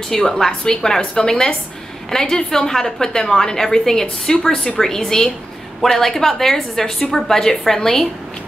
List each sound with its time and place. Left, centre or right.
0.1 s a woman's voice: centre